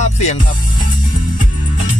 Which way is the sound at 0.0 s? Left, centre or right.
Centre.